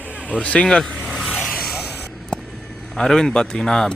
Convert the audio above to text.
ஒரு சிங்கிள். அரவிந்த் பார்த்தீங்கன்னா.